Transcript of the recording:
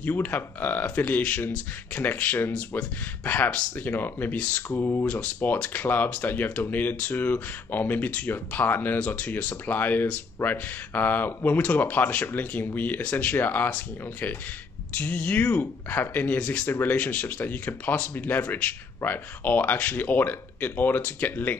You would have affiliations, connections with perhaps, maybe schools or sports clubs that you have donated to, or maybe to your partners or to your suppliers, right? When we talk about partnership linking, we essentially are asking, okay, do you have any existing relationships that you could possibly leverage, right? Or actually audit in order to get linked?